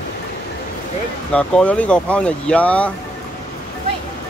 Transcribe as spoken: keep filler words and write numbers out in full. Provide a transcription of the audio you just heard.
嗱，過咗呢個 point 就二啦。